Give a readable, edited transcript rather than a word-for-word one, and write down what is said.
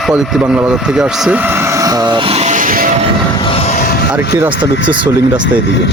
প্রযুক্তি বাংলা বাজার থেকে আসছে। আর আরেকটি রাস্তা ঢুকছে সোলিং রাস্তা এদিকে।